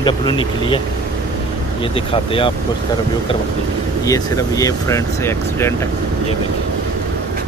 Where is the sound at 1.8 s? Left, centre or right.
Centre.